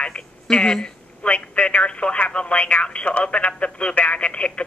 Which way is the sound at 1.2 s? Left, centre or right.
Left.